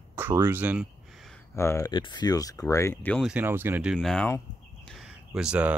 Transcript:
Cruising. It feels great. The only thing I was gonna do now was